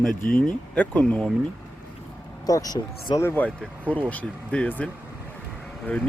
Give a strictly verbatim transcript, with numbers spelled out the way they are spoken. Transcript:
Надійні, економні. Так що заливайте хороший дизель. Е,